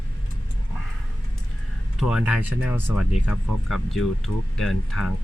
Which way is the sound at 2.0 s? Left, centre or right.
Centre.